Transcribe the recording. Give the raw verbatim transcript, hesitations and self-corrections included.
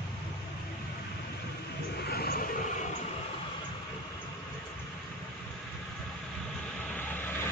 (no speech)